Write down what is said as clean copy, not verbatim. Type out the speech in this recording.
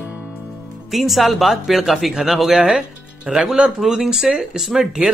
3 साल बाद पेड़ काफी घना हो गया है। रेगुलर प्रूनिंग से इसमें ढेर